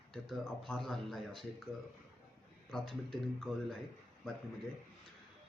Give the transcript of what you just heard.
त्यात अपहार झालेला आहे असं एक प्राथमिक त्यांनी कळवलेलं आहे बातमीमध्ये.